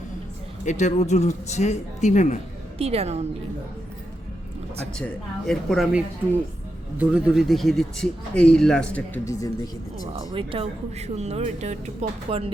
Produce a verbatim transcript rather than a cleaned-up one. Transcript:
এটার ওজন হচ্ছে তিন আনা। তিন আনা অনলি। আচ্ছা, এরপর আমি একটু ধরে ধরে দেখিয়ে দিচ্ছি। এই লাস্ট একটা ডিজাইন দেখিয়ে দিচ্ছি। ওয়াও, এটাও খুব সুন্দর। এটা একটু পপকর্ন।